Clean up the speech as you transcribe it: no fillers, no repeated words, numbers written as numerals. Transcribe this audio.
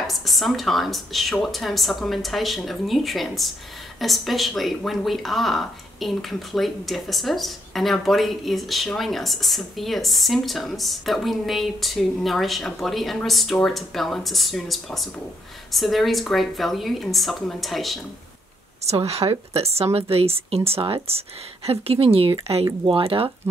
Sometimes short-term supplementation of nutrients, especially when we are in complete deficit and our body is showing us severe symptoms that we need to nourish our body and restore it to balance as soon as possible. So there is great value in supplementation. So I hope that some of these insights have given you a wider,